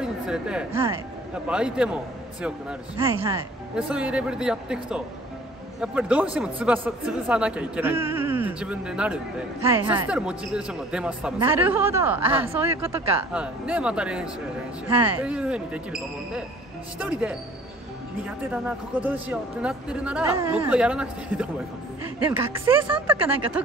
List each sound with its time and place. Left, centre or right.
0.0 s speech: centre
3.0 s speech: centre
3.7 s a woman's voice: centre